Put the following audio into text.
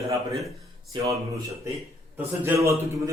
घरापर्यंत सेवा मिळू शकते. तसंच जलवाहतुकीमध्ये.